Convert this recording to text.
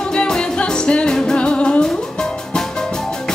With a steady roll.